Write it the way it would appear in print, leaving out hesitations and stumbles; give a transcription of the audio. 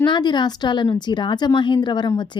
దక్షిణాది రాష్ట్రాల నుంచి రాజమహేంద్రవరం వచ్చే.